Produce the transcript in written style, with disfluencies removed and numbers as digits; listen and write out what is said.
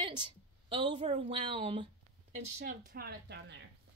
Overwhelm and shove product on there.